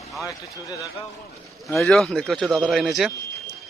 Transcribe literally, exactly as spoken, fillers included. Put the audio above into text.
আমার একটা ছবিটা দেখাও। এই যে দেখতে পাচ্ছ, দাদারা এনেছে।